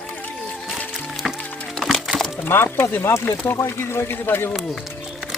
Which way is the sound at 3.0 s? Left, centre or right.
Left.